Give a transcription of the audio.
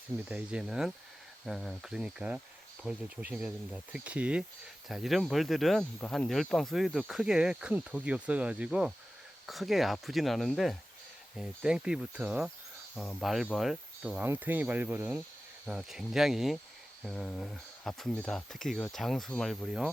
있습니다. 이제는 그러니까 벌들 조심해야 됩니다. 특히 자, 이런 벌들은 뭐 한 10방 쏘여도 크게 큰 독이 없어 가지고 크게 아프진 않은데, 땡비부터 말벌, 또 왕탱이 말벌은 굉장히 아픕니다. 특히 그 장수 말벌이요.